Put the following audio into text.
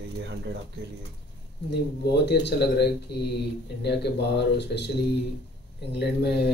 ये 100 आपके लिए? नहीं, बहुत ही अच्छा लग रहा है कि इंडिया के बाहर और स्पेशली इंग्लैंड में।